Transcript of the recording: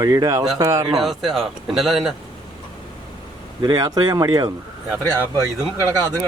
വഴിയുടെ അവസ്ഥ കാരണം. അവസ്ഥ പിന്നല്ല തന്നെ. ഇതിൽ യാത്ര ചെയ്യാൻ മടിയാകുന്നു. യാത്ര ഇതും കണക്കാ, അതും.